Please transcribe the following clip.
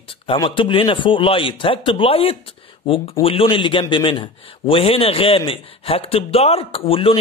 اهو مكتوب لي هنا فوق light، هكتب light واللون اللي جنب منها، وهنا غامق هكتب dark واللون.